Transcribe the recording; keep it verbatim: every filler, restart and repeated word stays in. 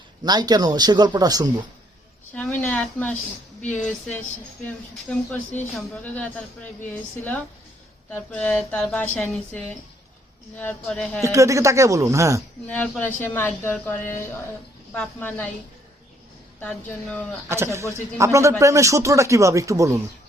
নাই কেন, সে গল্পটা শুনবো। স্বামী নাই, আট মাস বিয়ে হয়েছে, প্রেম প্রেম করছি, সম্পর্ক করে তারপরে বিয়ে হয়েছিল। তারপরে তার বাসায় নিচে নেওয়ার পরে হ্যাঁ একটু এদিকে তাকিয়ে বলুন। হ্যাঁ, নেওয়ার পরে সে মারধর করে, বাপ মা নাই, তার জন্য আচ্ছা, আইসা পড়ছি তিন মাসের আপনাদের প্রেমের সূত্রটা কিভাবে একটু বলুন।